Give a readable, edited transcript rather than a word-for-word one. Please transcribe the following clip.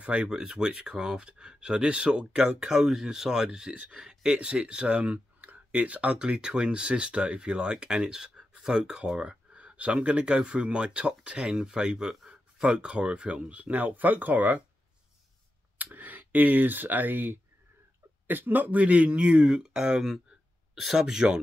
Favourite is witchcraft. So this sort of goes inside as its ugly twin sister, if you like, and it's folk horror. So I'm going to go through my top 10 favourite folk horror films. Now, folk horror is it's not really a new subgenre.